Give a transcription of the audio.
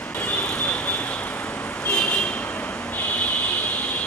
(no speech)